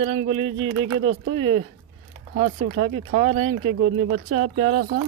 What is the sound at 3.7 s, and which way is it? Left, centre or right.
Speech, right.